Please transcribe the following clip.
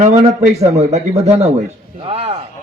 જ પૈસા નો હોય, બાકી બધાના હોય છે.